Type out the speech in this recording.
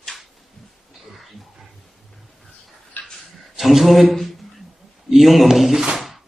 장소 및 이용 넘기기.